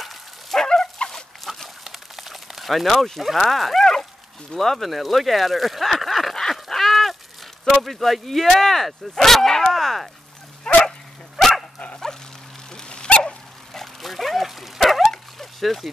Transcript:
I know, she's hot. She's loving it. Look at her. Sophie's like, yes, it's so hot. Where's Sissy? Sissy.